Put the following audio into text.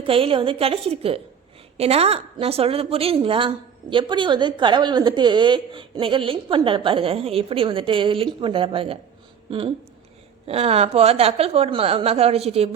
கையில் வந்து கிடச்சிருக்கு. ஏன்னா நான் சொல்கிறது புரியுதுங்களா? எப்படி வந்து கடவுள் வந்துட்டு எனக்கு லிங்க் பண்ணுறாரு பாருங்க, எப்படி வந்துட்டு லிங்க் பண்ணுறாரு பாருங்க. அப்போது அந்த அக்கல்கோட் மகாரிஷி.